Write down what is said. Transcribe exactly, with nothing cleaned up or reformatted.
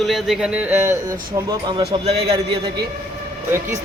যেখানে আহ, সম্ভব আমরা সব জায়গায় গাড়ি দিয়ে থাকি। ওই।